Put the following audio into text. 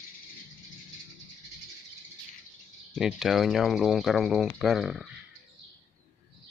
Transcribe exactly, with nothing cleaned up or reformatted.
Ini daunnya melungker-melungker.